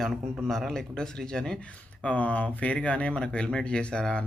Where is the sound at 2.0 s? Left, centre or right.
Left.